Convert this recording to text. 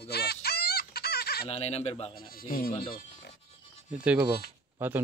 Gawas. Ana na number ba kana si kuan daw. Ito ibabaw. Patong.